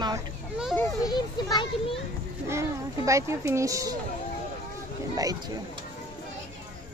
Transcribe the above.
Out. He bite me. Yeah, he bite you, finish. He bite you.